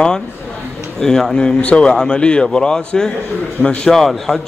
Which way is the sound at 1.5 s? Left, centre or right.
Left.